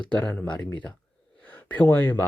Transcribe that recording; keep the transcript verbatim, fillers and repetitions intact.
다라는 말입니다. 평화의.